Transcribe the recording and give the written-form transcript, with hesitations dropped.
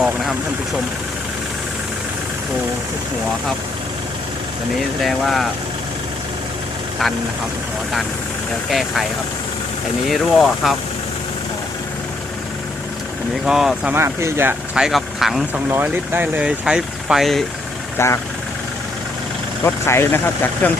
อกนะครับท่านผู้ชม โอ้ทุกหัวครับ ตัวนี้แสดงว่า ตันนะครับหัวตันเดี๋ยวแก้ไขครับ อันนี้รั่วครับ อันนี้ก็สามารถที่จะใช้กับถัง 200 ลิตรได้เลยใช้ไฟ จาก รถไถนะครับ จากเครื่อง